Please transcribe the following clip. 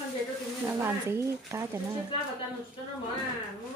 Nó làm gì cá cho nó.